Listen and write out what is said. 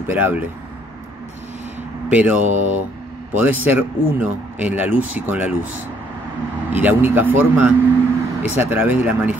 Insuperable. Pero podés ser uno en la luz y con la luz. Y la única forma es a través de la manifestación.